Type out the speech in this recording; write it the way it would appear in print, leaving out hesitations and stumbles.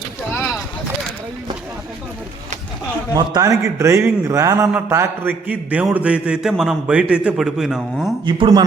మొత్తానికి driving రానన్న tractor ఎక్కి దేవుడి దయతో అయితే మనం బయట అయితే పడిపోయినాము. ఇప్పుడు మనం.